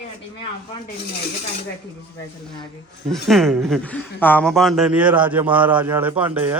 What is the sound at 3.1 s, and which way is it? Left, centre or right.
A man's voice, centre.